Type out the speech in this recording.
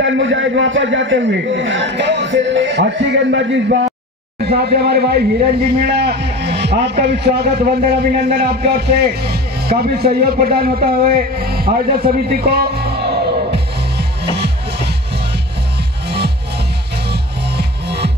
मुजाहिद वापस जाते हुए अच्छी गेंदबाजी इस बार। साथ ही हमारे भाई हिरन जी मीणा, आपका भी स्वागत, वंदन, अभिनंदन। आपकी ओर से काफी सहयोग प्रदान होता हुए आयोजक समिति को।